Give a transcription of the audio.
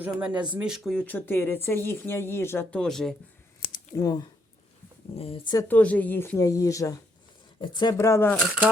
Вже в мене з мишкою 4. Це їхня їжа теж. О, це теж їхня їжа. Це брала.